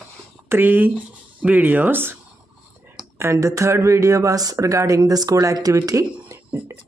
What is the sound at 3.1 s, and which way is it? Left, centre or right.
Speech, right.